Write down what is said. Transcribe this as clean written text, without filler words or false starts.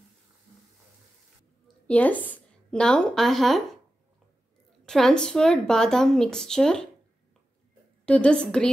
Yes, now I have transferred badam mixture to this